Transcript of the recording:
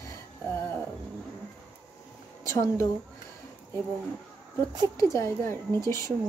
ছন্দ এবং প্রত্যেকটি জায়গার নিজস্ব।